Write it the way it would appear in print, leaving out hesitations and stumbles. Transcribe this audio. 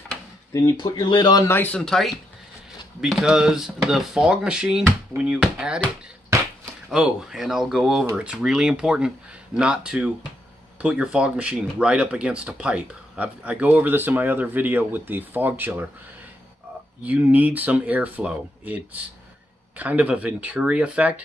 Then you put your lid on nice and tight, because the fog machine, when you add it, oh, and I'll go over, it's really important not to put your fog machine right up against a pipe. I go over this in my other video with the fog chiller. You need some airflow. It's kind of a Venturi effect.